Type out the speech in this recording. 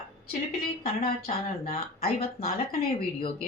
ಚಿಲಿಪಿಲಿ ಕನ್ನಡ ಚಾನಲ್ನ 54ನೇ ವಿಡಿಯೋಗೆ.